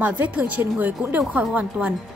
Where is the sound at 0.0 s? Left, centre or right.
Right.